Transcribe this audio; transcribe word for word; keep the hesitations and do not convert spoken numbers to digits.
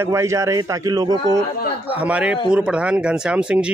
लगवाई जा रही है ताकि लोगों को हमारे पूर्व प्रधान घनश्याम सिंह जी।